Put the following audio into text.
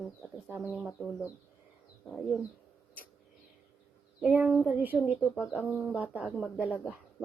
At kasama niyang matulog. Ayun. Ganyang tradisyon dito pag ang bata ang magdalaga.